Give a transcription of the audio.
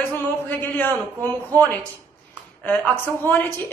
Um novo hegeliano, como Honneth. Axel Honneth.